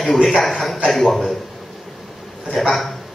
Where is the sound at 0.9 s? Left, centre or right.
Centre.